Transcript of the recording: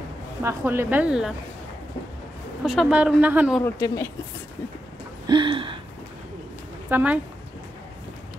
Ba go lebelela. Go sha ba re nagana o rotemetse. Tsamaya.